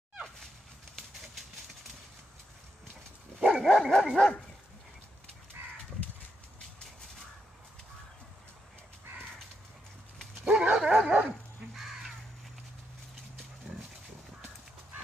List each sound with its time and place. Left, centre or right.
3.3 s dog: centre
3.6 s dog: centre
10.4 s dog: right
11.6 s crow: centre